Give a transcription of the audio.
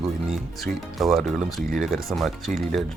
എന്നീ അവാർഡുകളും ശ്രീലീല കരസ്ഥമാക്കി. ശ്രീലീല.